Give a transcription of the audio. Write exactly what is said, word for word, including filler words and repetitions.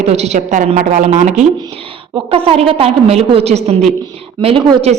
వచ్చి చెప్తారనమాట వాళ్ళ నాన్నకి. ఒక్కసారిగా తనకి మెలకు వచ్చేస్తుంది. మెలకు వచ్చేసి.